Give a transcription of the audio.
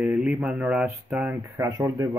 Leman Russ tank has all the